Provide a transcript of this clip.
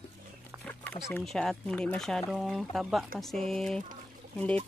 Pasensya at hindi masyadong taba kasi hindi.